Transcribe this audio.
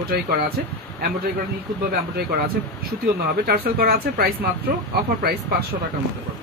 Embroidery করা আছে, embroidery করা নিখুঁতভাবে এমব্রয়ডারি করা আছে, সুতি ওড়না হবে, টার্সেল করা আছে। প্রাইস মাত্র অফার প্রাইস 500 টাকার মধ্যে পড়বে।